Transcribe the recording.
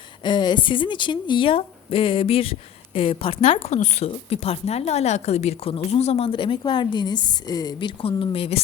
Sizin için ya bir partner konusu, bir partnerle alakalı bir konu, uzun zamandır emek verdiğiniz bir konunun meyvesi.